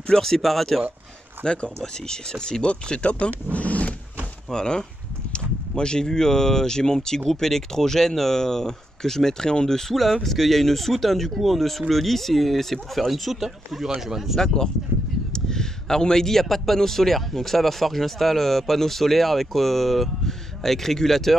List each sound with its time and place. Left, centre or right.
0.2 s a man's voice: centre
1.4 s speech: left
3.5 s roaring cats: left
4.5 s a man's voice: centre
13.1 s a man's voice: centre
14.4 s a man's voice: centre